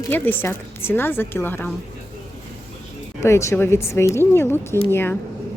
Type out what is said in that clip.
50 ціна за кілограм. Печиво від своєї лінії Лукінія.